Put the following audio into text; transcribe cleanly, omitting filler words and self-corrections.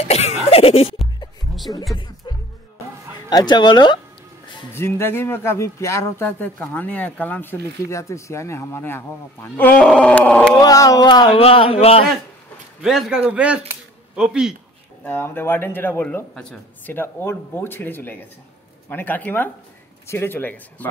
আচ্ছা বলো। जिंदगी में कभी प्यार होता है तो कहानी है कलम से लिखी जाती, सियानी हमारे आंखों का पानी। वाह वाह वाह वाह, বেস্ট কাকু, বেস্ট ওপি। আমাদের ওয়ার্ডেন যেটা বললো, আচ্ছা, সেটা ওর বউ ছেড়ে চলে গেছে, মানে কাকিমা ছেড়ে চলে গেছে।